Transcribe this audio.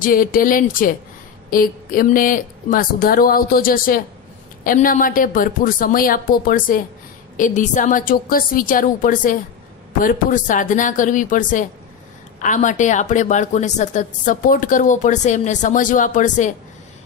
જે ટેલેન્ટ છે એ એમનેમાં સુધારો આવતો જશે. એમના માટે ભરપૂર સમય આપવો પડશે, એ દિશામાં ચોક્કસ વિચારવું પડશે, ભરપૂર સાધના કરવી પડશે. આ માટે આપણે બાળકોને સતત સપોર્ટ કરવો પડશે, એમને સમજવા પડશે.